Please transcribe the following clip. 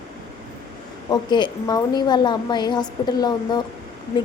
Okay, మౌని వాళ్ళ అమ్మ ఏ హాస్పిటల్లో ఉందో మీకు.